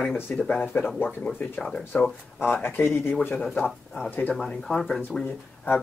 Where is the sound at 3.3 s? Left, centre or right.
Centre.